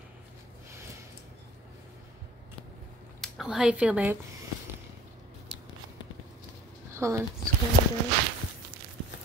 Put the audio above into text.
Oh, how you feel, babe? Hold on, it's going down.